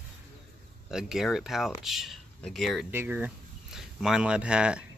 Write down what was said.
A Garrett pouch, a Garrett digger, Minelab hat.